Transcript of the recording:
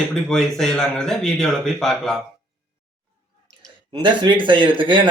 எப்படி போய் செய்யலாங்கிறத வீடியோவில் போய் பார்க்கலாம். இந்த ஸ்வீட் செய்யறதுக்கு.